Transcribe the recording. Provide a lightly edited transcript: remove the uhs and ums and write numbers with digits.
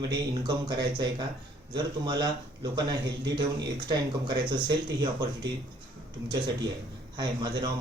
Income करायचं आहे का? जर तुम्हाला लोकांना हेल्दी ठेवून एक्स्ट्रा इन्कम करायचं असेल, तर ही ऑपॉर्च्युनिटी तुमच्यासाठी आहे. हाय, माझं नाव.